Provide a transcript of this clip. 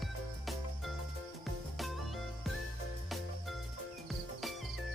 (no speech)